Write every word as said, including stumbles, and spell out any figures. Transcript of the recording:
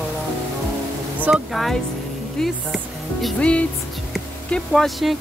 So guys, this is it. Keep watching.